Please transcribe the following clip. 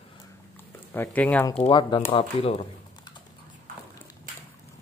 Packing yang kuat dan rapi lur.